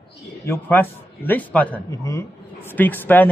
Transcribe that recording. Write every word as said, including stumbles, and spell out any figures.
You press this button, Mm-hmm. speak Spanish.